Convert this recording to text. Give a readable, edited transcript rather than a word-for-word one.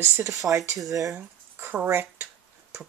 Acidified to the correct.